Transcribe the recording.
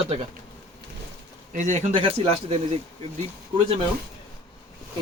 টাকা। এই যে এখন দেখাচ্ছি লাস্টে দেন, এই যে ডিপ কলেজে মেরুন।